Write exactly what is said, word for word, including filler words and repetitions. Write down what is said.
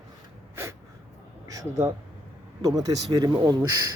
Şurada domates verimi olmuş.